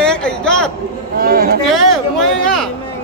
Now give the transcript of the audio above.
ไอ้ยอด เจ๊มวยอ่ะ